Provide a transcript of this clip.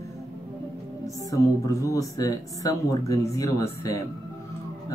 Самообразува се, самоорганизирала се.